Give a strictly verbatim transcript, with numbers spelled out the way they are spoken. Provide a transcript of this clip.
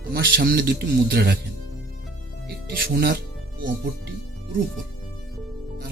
আমার সামনে দুটি মুদ্রা রাখেন, একটি সোনার ও অপরটি রূপোর।